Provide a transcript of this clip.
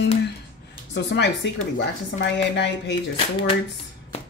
So somebody was secretly watching somebody at night. Page of Swords.